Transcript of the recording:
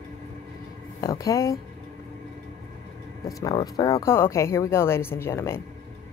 Okay. That's my referral code. Okay, here we go, ladies and gentlemen.